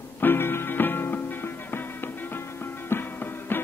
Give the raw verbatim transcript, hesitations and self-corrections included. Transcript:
(no speech)